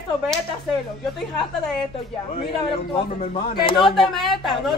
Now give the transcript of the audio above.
Eso, vete a hacerlo. Yo estoy harta de esto ya. Mira, ve lo que tú haces. Mi hermana, que no te metas. No.